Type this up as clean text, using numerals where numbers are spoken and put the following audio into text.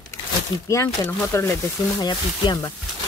O pipián, que nosotros les decimos allá pipián, va.